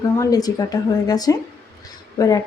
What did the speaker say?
আমার লেচি কাটা হয়ে গেছে। এবার।